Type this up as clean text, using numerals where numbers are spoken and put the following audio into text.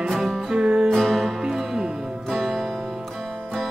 Anchor BB.